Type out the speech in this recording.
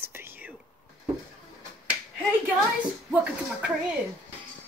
For you. Hey guys, welcome to my crib.